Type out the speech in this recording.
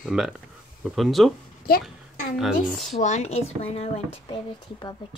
I met Rapunzel. Yep. And this one is when I went to Bibbidi Bobbidi.